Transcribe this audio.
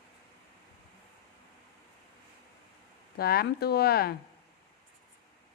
สามตัว